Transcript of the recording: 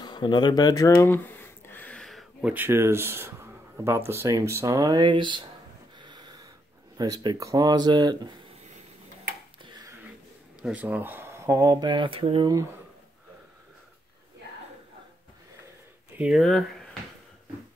Another bedroom, which is about the same size. Nice big closet. There's a hall bathroom here.